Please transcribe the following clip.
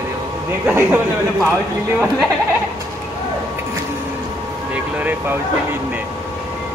देखो, बोले बोले पाउच ली बोले। देख लो रे, पाउच ली इनने।